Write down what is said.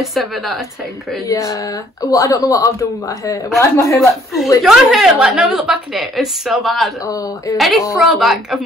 7 out of 10 cringe. Yeah. Well, I don't know what I've done with my hair. Why is my hair like flipped? Your hair, like, now we look back at it, it's so bad. Oh, it was Any awful. Throwback of